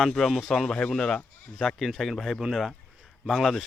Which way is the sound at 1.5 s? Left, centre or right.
Centre.